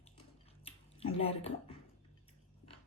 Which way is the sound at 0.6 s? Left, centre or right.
Centre.